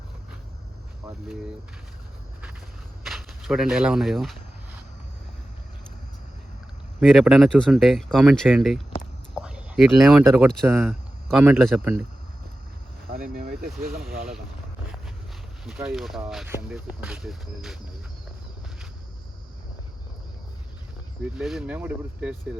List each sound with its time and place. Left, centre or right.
3.0 s speech: centre
7.0 s speech: centre
13.1 s speech: right
15.6 s speech: centre
21.2 s speech: centre